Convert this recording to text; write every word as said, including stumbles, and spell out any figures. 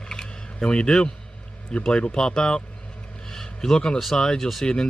And when you do, your blade will pop out. If you look on the sides, you'll see an